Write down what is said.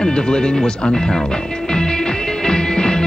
Of living was unparalleled.